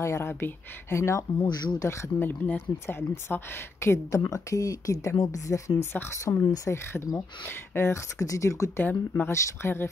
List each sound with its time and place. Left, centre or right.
0.0 s speech: left
2.1 s speech: left
4.2 s speech: left
5.8 s speech: left
6.2 s speech: left
6.7 s speech: left
8.7 s speech: left